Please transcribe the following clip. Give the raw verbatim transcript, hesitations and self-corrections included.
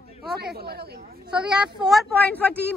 Okay. So we have four points for team.